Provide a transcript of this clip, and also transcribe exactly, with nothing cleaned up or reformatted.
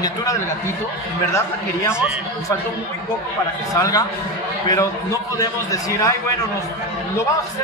Miniatura del gatito, en verdad la queríamos, nos faltó muy poco para que salga, pero no podemos decir, ay, bueno, nos, lo vamos a hacer.